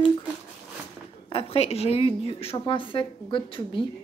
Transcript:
Après, j'ai eu du shampoing sec Got to Be.